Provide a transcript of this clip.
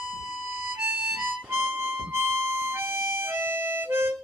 (no speech)